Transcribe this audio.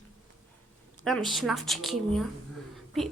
Ben bir şınav çekeyim ya. Bir.